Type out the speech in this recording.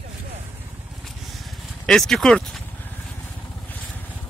Eski kurt.